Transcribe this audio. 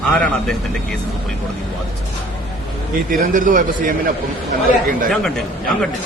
ആരാണ് അദ്ദേഹത്തിന്റെ case supreme കോടതിയിൽ വാദിച്ചത്? ഈ തിരുവനന്തപുരത്ത് പോയപ്പോൾ CM-നൊപ്പം ഞാൻ കണ്ടിരുന്നു.